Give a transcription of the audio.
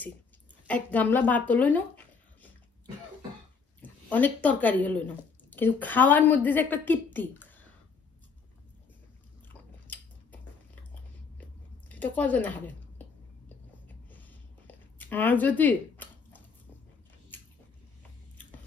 এক গামলা ভাত লইন, অনেক তরকারি লইন, কিন্তু খাওয়ার মধ্যে যে একটা তৃপ্তি, এটা কজনে হবে? আর যদি।